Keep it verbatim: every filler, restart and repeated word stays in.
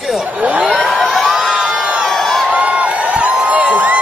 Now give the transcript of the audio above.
할게요.